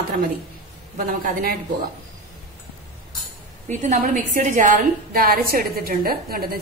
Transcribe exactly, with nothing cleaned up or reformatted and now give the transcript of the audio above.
മാത്രം മതി. അപ്പൊ നമുക്ക് അതിനായിട്ട് പോകാം. ഇത് നമ്മൾ മിക്സിയുടെ ജാറിൽ ഇത് അരച്ചെടുത്തിട്ടുണ്ട്. ഇതുണ്ട്.